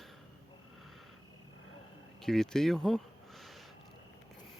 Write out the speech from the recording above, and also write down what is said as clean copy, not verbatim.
Квіти його.